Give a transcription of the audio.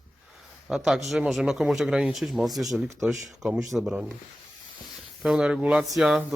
A także możemy komuś ograniczyć moc, jeżeli ktoś komuś zabroni. Pełna regulacja.